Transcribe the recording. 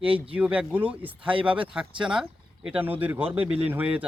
এই জিও ব্যাগগুলো স্থায়ীভাবে থাকছে না, এটা নদীর গর্ভে বিলীন হয়ে যাচ্ছে।